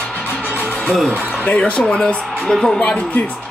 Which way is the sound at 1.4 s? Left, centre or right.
Left.